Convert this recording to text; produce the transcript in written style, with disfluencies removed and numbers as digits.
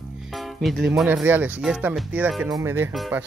Mis limones reales. Y esta metida que no me deja en paz.